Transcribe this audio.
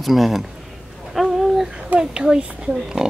Man. I want to look for toys too.